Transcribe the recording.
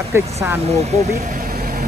Kịch sàn mùa Covid.